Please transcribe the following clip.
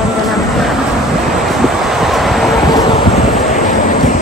Ganda ng